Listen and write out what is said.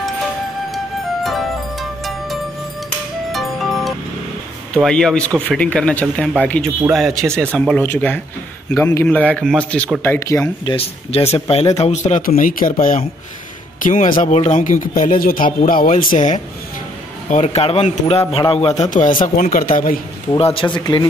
तो आइए अब इसको फिटिंग करने चलते हैं। बाकी जो पूरा है अच्छे से असेंबल हो चुका है, गम गिम लगा के मस्त इसको टाइट किया हूँ। जैसे पहले था उस तरह तो नहीं कर पाया हूँ। क्यों ऐसा बोल रहा हूँ, क्योंकि पहले जो था पूरा ऑयल से है और कार्बन पूरा भरा हुआ था, तो ऐसा कौन करता है भाई, पूरा अच्छे से क्लीनिंग।